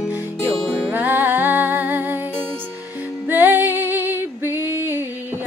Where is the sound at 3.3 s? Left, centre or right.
Right.